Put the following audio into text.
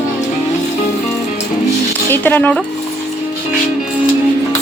ಈ ಥರ ನೋಡು.